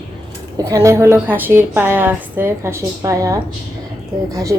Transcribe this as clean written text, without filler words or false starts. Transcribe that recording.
এখানে হলো খাসির পায়া আছে, খাসির পায়া। তো খাসির